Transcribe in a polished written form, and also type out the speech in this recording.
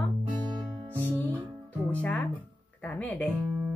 시, 도 샵, 그 다음에 레.